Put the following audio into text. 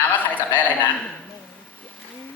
ว่าใครจับได้อะไรนะ